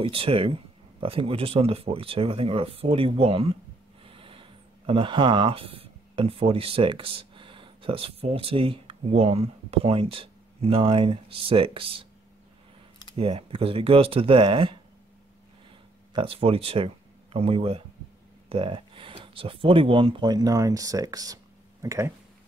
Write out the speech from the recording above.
42, but I think we're just under 42. I think we're at 41 and a half and 46. So that's 41.96. Yeah, because if it goes to there, that's 42, and we were there. So 41.96. Okay.